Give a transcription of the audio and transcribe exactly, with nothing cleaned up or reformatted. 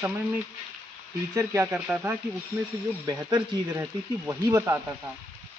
समय में टीचर क्या करता था कि उसमें से जो बेहतर चीज़ रहती थी वही बताता था।